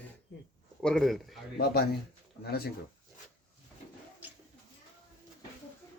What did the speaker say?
ಹೊರಗಡೆ ಹೇಳ್ರಿ. ಬಾಬಾ ನೀ ನರಸಿಂಹರು.